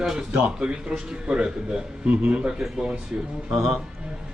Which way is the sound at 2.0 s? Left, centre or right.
Right.